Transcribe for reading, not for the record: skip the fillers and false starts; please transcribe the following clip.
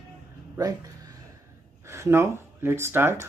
Right, now let's start.